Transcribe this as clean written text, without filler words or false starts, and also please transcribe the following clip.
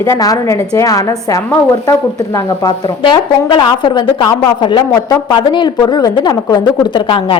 இதான் நானும் நினைச்சேன். ஆனால் செம்ம ஒர்த்தா கொடுத்துருந்தாங்க பாத்திரம். இந்த பொங்கல் ஆஃபர் வந்து காம்போ ஆஃபர்ல மொத்தம் 17 பொருள் வந்து நமக்கு வந்து கொடுத்துருக்காங்க.